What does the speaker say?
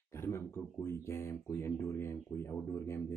घर में उनको कोई गेम, कोई इंडोर गेम, कोई आउटडोर गेम।